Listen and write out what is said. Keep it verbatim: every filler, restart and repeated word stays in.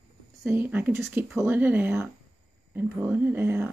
See, I can just keep pulling it out and pulling it out.